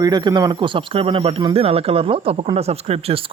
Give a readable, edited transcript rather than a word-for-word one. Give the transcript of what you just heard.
Video కింద మనకు subscribe అనే బటన్ ఉంది నల్ల కలర్లో, తప్పకుండా సబ్స్క్రైబ్ చేసుకోండి.